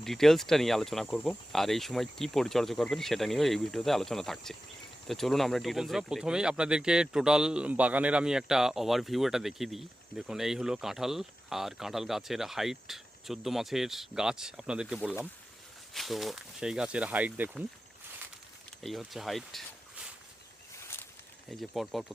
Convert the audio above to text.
ডিটেলসটা নিয়ে আলোচনা করব, আর এই সময় কি পরিচর্যা করবেন সেটা নিয়েও এই ভিডিওতে আলোচনা থাকছে। তো চলুন আমরা ডিটেলস। প্রথমেই আপনাদেরকে টোটাল বাগানের আমি একটা ওভারভিউ এটা দেখিয়ে দিই। দেখুন, এই হলো কাঁঠাল, আর কাঁঠাল গাছের হাইট 14 মাসের গাছ আপনাদেরকে বললাম। তো সেই গাছের হাইট দেখুন, এই হচ্ছে হাইট, এই যে পরপর।